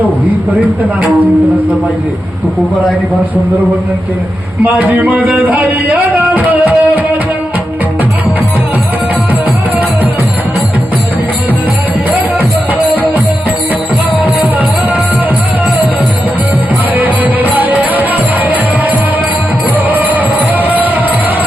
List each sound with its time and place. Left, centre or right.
4.6 s music: right
17.0 s music: right